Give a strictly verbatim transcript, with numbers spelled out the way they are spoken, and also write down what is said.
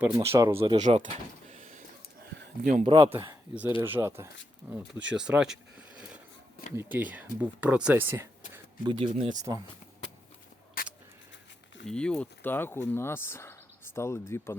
Тепер на шару заряджати. Днем брати і заряджати. О, тут ще срач, який був в процесі будівництва. І от так у нас стали дві панелі.